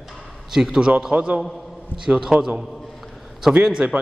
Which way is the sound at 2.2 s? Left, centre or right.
Centre.